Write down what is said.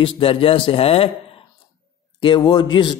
इस दर्जा से है कि वो जिस।